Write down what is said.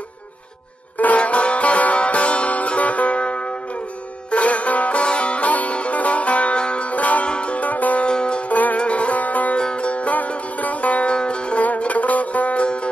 (no speech)